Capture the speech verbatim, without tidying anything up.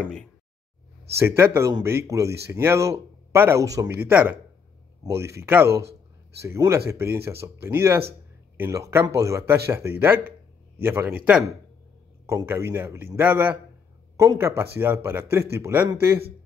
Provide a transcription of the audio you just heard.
Army. Se trata de un vehículo diseñado para uso militar, modificados según las experiencias obtenidas en los campos de batallas de Irak y Afganistán, con cabina blindada, con capacidad para tres tripulantes.